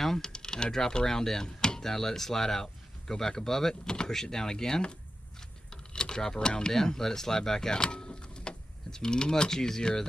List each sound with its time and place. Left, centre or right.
0.2 s speech: left
1.4 s a sound: left
1.8 s speech: centre
5.7 s mechanisms: left
6.7 s speech: centre